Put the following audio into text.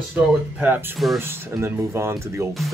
Start with the Pabst first and then move on to the Old.